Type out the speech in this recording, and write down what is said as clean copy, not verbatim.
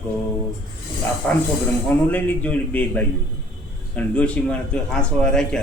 તો આ 500 ગ્રામ હોનું લઈ લીધું બે બાયું અને ડોશીમાં તો હાંસવા રાખ્યા.